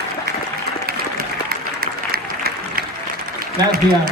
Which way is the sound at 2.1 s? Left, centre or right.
Right.